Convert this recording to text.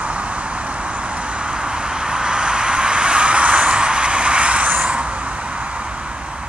(no speech)